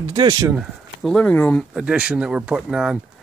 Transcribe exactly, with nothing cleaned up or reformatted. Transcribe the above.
Addition, the living room addition that we're putting on.